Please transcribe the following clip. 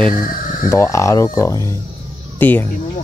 Ntov av rau kom tiaj.